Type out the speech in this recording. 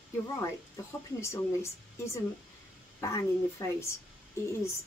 You're right, the hoppiness on this isn't bang in your face. It is